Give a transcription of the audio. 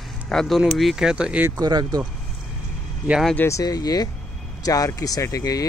यहाँ दोनों वीक है तो एक को रख दो। यहाँ जैसे ये 4 की सेटिंग है, ये।